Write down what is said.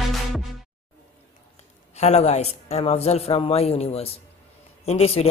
Hello guys, I am Afzal from My Universe. In this video,